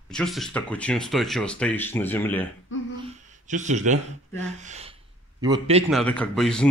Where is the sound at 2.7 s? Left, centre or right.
Left.